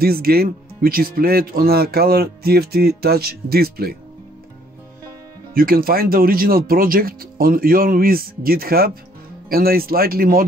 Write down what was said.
This game, which is played on a color TFT touch display. You can find the original project on Jornwiz GitHub, and I slightly